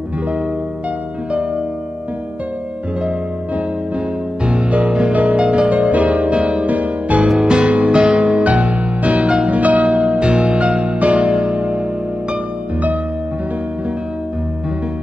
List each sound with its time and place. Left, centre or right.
4.5 s music: right
6.7 s music: right
7.2 s music: centre
9.5 s music: right